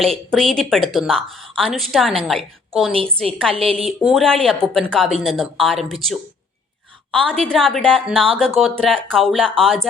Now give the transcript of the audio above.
പ്രീതിപ്പെടുത്തുന്ന അനുഷ്ഠാനങ്ങൾ കോന്നി ശ്രീ കല്ലേലി ഊരാളി അപ്പൂപ്പൻകാവിൽ നിന്നും ആരംഭിച്ചു. ആദിദ്രാവിഡ നാഗഗോത്ര കൗള.